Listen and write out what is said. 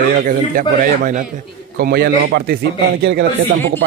Digo que sentía por ella, imagínate. Como ella no participa, no quiere que la tía tampoco.